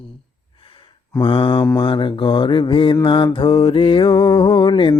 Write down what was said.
মা আমার গর্ভে না ধরেও হলেন।